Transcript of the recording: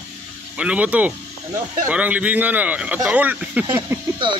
Ano ba to? Ano? Parang libingan na. Ataol. Ito.